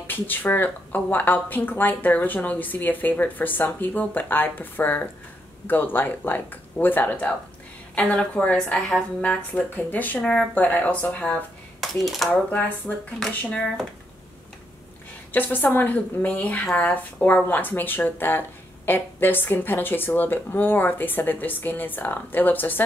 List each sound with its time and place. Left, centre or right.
0.0 s a woman's voice: left
11.8 s speech: centre
12.3 s speech: left
13.5 s a woman's voice: centre
15.3 s speech: left